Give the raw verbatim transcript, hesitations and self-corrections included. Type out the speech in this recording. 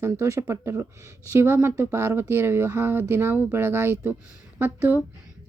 ಸಂತೋಷಪಟ್ಟರು. ಶಿವ ಮತ್ತು ಪಾರ್ವತಿಯರ ವಿವಾಹದ ದಿನವು ಬೆಳಗಾಯಿತು ಮತ್ತು.